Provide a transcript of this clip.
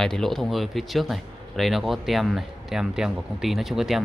Này thì lỗ thông hơi phía trước này, ở đây nó có tem này, tem của công ty. Nói chung cái tem.